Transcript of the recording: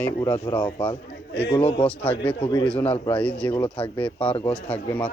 উড়াধুরা offer. এগুলো গজ থাকবে খুবই রিজনেবল প্রাইস, যেগুলো থাকবে পার গজ থাকবে মাত্র।